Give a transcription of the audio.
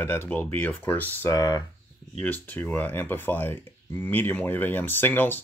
That will be, of course, used to amplify medium wave AM signals.